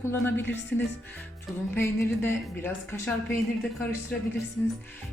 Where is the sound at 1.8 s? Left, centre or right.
Centre.